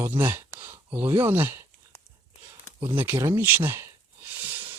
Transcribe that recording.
Одне олов'яне, одне керамічне.